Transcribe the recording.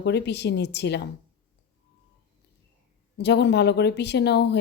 করে পিষে নিচ্ছিলাম। যখন ভালো করে পিষে নেওয়া হয়ে